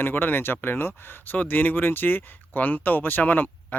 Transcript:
అని కూడా నేను చెప్పలేను. సో దీని గురించి కొంత ఉపశమనం.